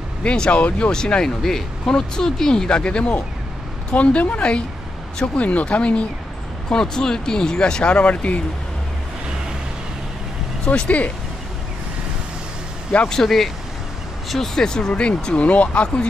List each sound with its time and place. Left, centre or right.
0.2 s speech: left
0.9 s speech: centre; by 4.4 s left
4.4 s speech: left
5.2 s speech: left
6.7 s speech: centre
8.0 s speech: left
10.7 s speech: left
13.1 s speech: centre
14.7 s speech: left